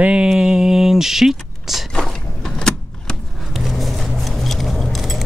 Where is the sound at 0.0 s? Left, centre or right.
Centre.